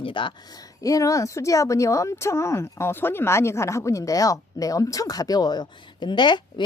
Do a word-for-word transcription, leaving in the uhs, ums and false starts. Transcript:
얘는 수지 화분이 엄청 어, 손이 많이 가는 화분인데요. 네, 엄청 가벼워요. 근데